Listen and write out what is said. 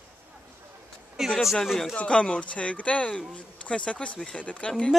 დღე ძალიან გამორთე ეგ და თქვენ საქმეს მიხედეთ, კარგი?